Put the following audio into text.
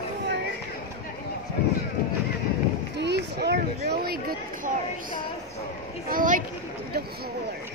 These are really good cars. I like the color.